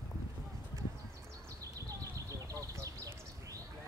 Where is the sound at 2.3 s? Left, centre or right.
Right.